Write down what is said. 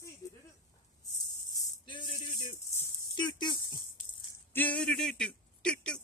Do do do do do do do do do do do.